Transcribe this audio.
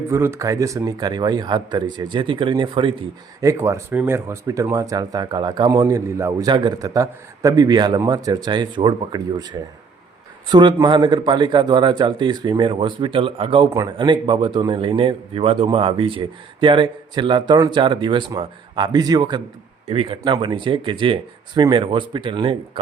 વિરુદ્ધ કાયદેસરની કાર્યવાહી હાથ ધરી છે, જેથી કરીને ફરીથી એકવાર સ્મીમેર હોસ્પિટલમાં ચાલતા કાળા કામોની લીલા ઉજાગર થતાં તબીબી આલમમાં ચર્ચાએ જોર પકડ્યું છે. સુરત મહાનગરપાલિકા દ્વારા ચાલતી સ્મીમેર હોસ્પિટલ અગાઉ પણ અનેક બાબતોને લઈને વિવાદોમાં આવી છે, ત્યારે છેલ્લા 3-4 દિવસમાં આ બીજી વખત એવી ઘટના બની છે કે જે સ્મીમેર હોસ્પિટલને.